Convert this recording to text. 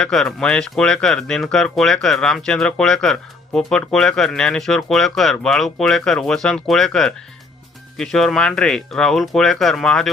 Mahesh Kolekar, Dinkar Kolekar, Ramchandra Kolekar, Popat Kolekar, Dnyaneshwar Kolekar, Balu Kolekar, Vasant Kolekar, Kishore Mandhare, Rahul Kolekar, Mahadev.